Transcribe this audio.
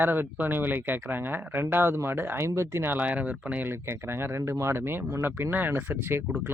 விற்பனை விலை கேட்குறாங்க. ரெண்டாவது மாடு 54,000 விற்பனை விலை கேட்குறாங்க. ரெண்டு மாடுமே முன்ன பின்ன அனுசரிச்சே கொடுக்கலாம்.